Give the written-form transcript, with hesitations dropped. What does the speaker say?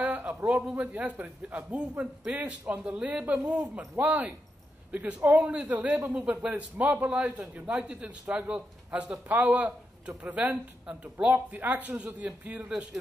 A broad movement, yes, but a movement based on the labour movement. Why? Because only the labour movement, when it's mobilised and united in struggle, has the power to prevent and to block the actions of the imperialists.